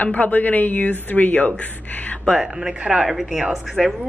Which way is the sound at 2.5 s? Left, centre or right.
Centre.